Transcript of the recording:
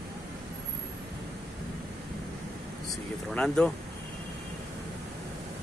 Sigue tronando.